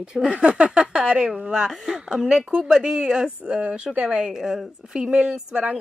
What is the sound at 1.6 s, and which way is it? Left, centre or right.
A woman's voice, centre.